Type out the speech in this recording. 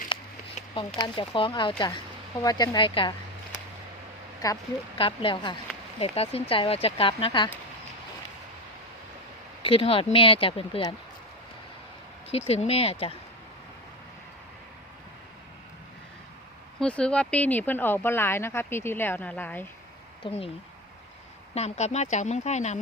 ป้องกันเจ้าของเอาจ้ะ เพราะว่าจังใดกะกลับอยู่กลับแล้วค่ะ ได้ตัดสินใจว่าจะกลับนะคะ คิดฮอดแม่จ้ะเพื่อนๆ คิดถึงแม่จ้ะ รู้สึกว่าปีนี้เพิ่นออกบ่หลายนะคะ ปีที่แล้วน่ะหลาย ตรงนี้ น้ำกลับมาจากเมืองไทยน้ำ